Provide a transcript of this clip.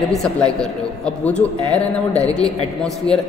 भी सप्लाई कर रहे हो। अब वो जो एयर है ना वो डायरेक्टली एटमॉस्फेयर।